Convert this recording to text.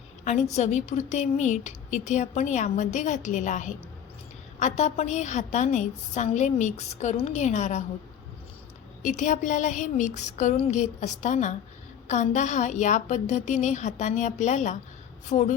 आणि चवीपुरते मीठ इथे आपण यामध्ये घातलेलं आहे. आता आपण हे हाताने चांगले मिक्स करून घेणार आहोत. इथे आपल्याला हे मिक्स करून घेत असताना कांदा हा या पद्धतीने हाताने आपल्याला फोडून.